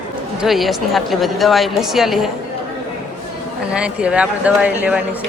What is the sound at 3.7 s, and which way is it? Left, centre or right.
Speech, centre.